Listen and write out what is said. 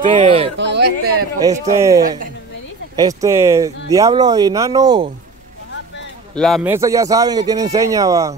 Diablo y Nano. Las mesas ya saben que tienen seña, va.